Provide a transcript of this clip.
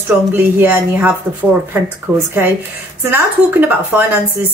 Strongly here, and you have the Four of Pentacles, okay? So now talking about finances.